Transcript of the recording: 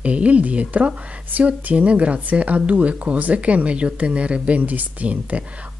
E il dietro si ottiene grazie a due cose che è meglio tenere ben distinte.